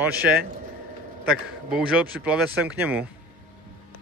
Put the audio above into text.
Malše, tak bohužel připlave sem k němu.